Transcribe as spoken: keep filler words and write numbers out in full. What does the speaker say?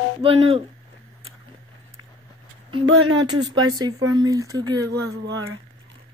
But no, but not too spicy for me to get a glass of water.